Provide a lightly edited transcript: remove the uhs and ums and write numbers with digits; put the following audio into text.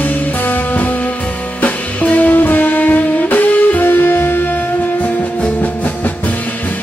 (no speech)